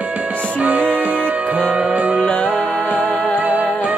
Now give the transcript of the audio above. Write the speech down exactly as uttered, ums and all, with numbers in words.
Sweet Caroline.